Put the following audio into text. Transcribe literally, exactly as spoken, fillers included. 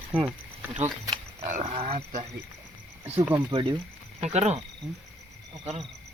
હમ. ઉઠો. આ તારી શું કામ પડ્યું? હું કરો? હમ? હું કરો?